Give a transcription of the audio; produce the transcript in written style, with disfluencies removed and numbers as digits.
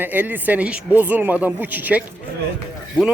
50 sene hiç bozulmadan bu çiçek. Evet. Bunu